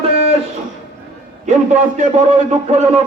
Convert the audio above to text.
দেশ, কিন্তু আজকে বড়ই দুঃখজনক।